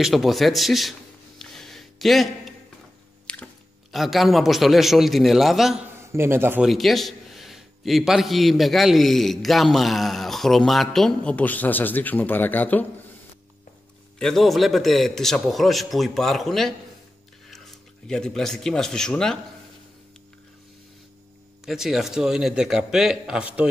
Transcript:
Τοποθέτησης και κάνουμε αποστολές σε όλη την Ελλάδα με μεταφορικές. Υπάρχει μεγάλη γκάμα χρωμάτων, όπως θα σας δείξουμε παρακάτω. Εδώ βλέπετε τις αποχρώσεις που υπάρχουν για την πλαστική μας φυσούνα. Έτσι, αυτό είναι ντεκαπέ, αυτό.